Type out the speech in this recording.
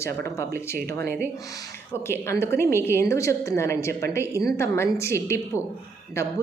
చెప్పడం, పబ్లిక్ చేయడం అనేది. ఓకే, అందుకని మీకు ఎందుకు చెప్తున్నానని చెప్పంటే ఇంత మంచి టిప్పు డబ్బు.